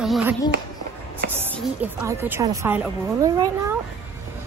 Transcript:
I'm running to see if I could try to find a roller right now.